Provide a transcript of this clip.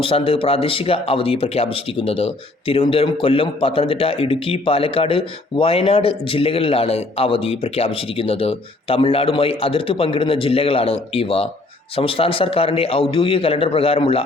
സംസ്ഥാനത്ത് പ്രാദേശിക അവധി പ്രഖ്യാപിച്ചിരിക്കുന്നത്. തിരുവനന്തപുരം, കൊല്ലം, പത്തനംതിട്ട, ഇടുക്കി, പാലക്കാട്, വയനാട് ജില്ലകളിലാണ് അവധി പ്രഖ്യാപിച്ചിരിക്കുന്നത്. തമിഴ്നാടുമായി അതിർത്തി പങ്കിടുന്ന ജില്ലകളാണ് ഇവ. സംസ്ഥാന സർക്കാരിന്റെ ഔദ്യോഗിക കലണ്ടർ പ്രകാരമുള്ള